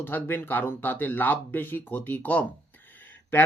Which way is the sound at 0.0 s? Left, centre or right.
Left.